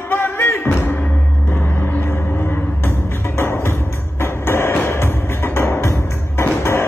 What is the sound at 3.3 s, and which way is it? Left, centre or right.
Music, left.